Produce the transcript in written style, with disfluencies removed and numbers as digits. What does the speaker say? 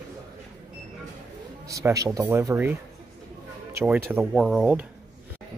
Special Delivery. Joy to the World.